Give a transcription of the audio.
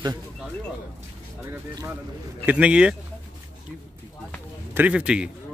कितने की है? 350 की।